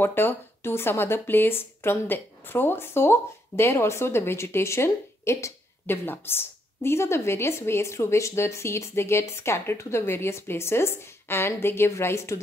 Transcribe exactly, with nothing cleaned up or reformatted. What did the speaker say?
Water to some other place from the so, so there also the vegetation it develops. These are the various ways through which the seeds, they get scattered to the various places and they give rise to the